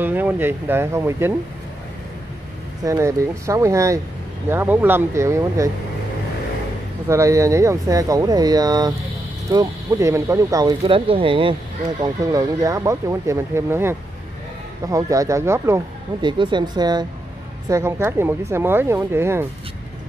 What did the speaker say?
Nha quý anh chị, đời 2019. Xe này biển 62, giá 45 triệu nha quý anh chị. Rồi đây những dòng xe cũ thì cứ quý chị mình có nhu cầu thì cứ đến cửa hàng nha, còn thương lượng giá bớt cho quý anh chị mình thêm nữa ha. Có hỗ trợ trả góp luôn. Quý anh chị cứ xem xe, xe không khác gì một chiếc xe mới nha quý anh chị ha.